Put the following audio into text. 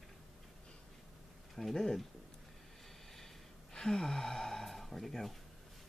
I did. Where'd it go?